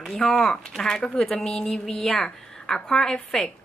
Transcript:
ยี่ห้อนะคะ ก็คือจะมี Nivea Aqua Effect.